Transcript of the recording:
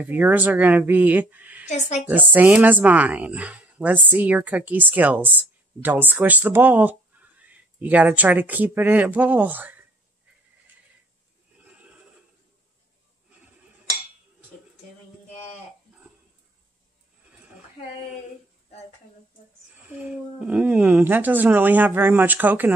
If yours are going to be just like the same as mine. Let's see your cookie skills. Don't squish the bowl. You got to try to keep it in a bowl. Keep doing it. Okay, that kind of looks cool. That doesn't really have very much coconut.